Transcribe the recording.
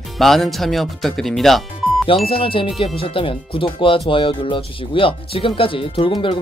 많은 참여 부탁드립니다. 영상을 재밌게 보셨다면 구독과 좋아요 눌러주시고요. 지금까지 돌곰별곰.